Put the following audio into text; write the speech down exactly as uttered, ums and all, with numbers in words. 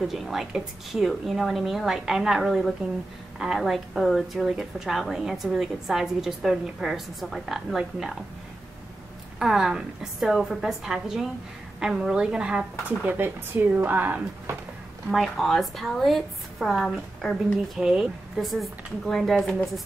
Like, it's cute, you know what I mean? Like, I'm not really looking at like, oh, it's really good for traveling, it's a really good size, you could just throw it in your purse and stuff like that. Like, no. Um, so for best packaging, I'm really gonna have to give it to um, my Oz palettes from Urban Decay. This is Glinda's and this is